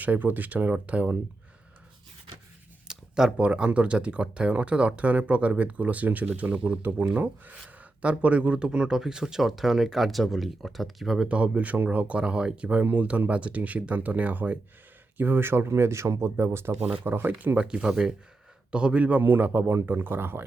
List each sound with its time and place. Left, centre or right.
0.0 s speech: right
2.8 s a sound: centre
3.3 s speech: right; by 11.3 s centre
11.3 s speech: right
15.2 s speech: right
16.8 s speech: right
19.2 s speech: right